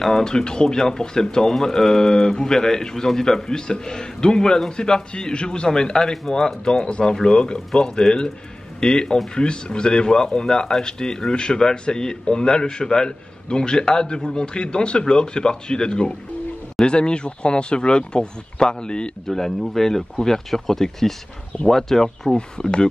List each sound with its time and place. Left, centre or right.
0.0 s speech: centre
6.9 s speech: left
19.2 s speech: centre
22.6 s speech: left